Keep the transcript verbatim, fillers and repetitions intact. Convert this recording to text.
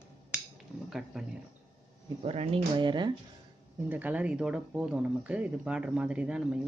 நம்ம கட் பண்ணிடுறோம். இப்போ ரன்னிங் ஒயரை இந்த கலர் இதோட போதும் நமக்கு. இது பார்டர் மாதிரி தான் நம்ம யூஸ்.